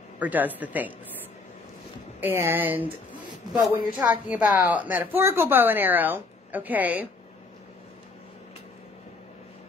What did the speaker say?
or does the things. But when you're talking about metaphorical bow and arrow, okay,